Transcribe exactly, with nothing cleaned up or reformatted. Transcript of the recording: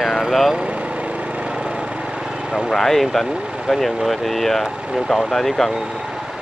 Nhà lớn, rộng rãi, yên tĩnh. Có nhiều người thì nhu cầu người ta chỉ cần.